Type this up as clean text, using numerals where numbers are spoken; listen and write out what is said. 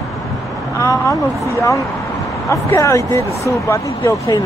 I don't see. I forget how he did the suit, but I think they're okay.